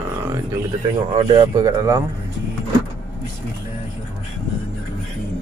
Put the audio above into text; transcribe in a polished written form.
Jom kita tengok ada apa kat dalam. Bismillahirrahmanirrahim.